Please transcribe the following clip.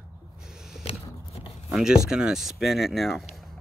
I'm just gonna spin it now.